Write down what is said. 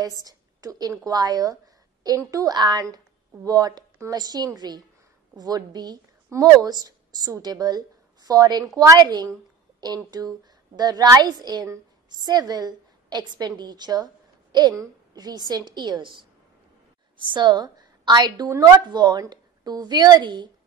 Best to inquire into and what machinery would be most suitable for inquiring into the rise in civil expenditure in recent years? Sir, I do not want to weary.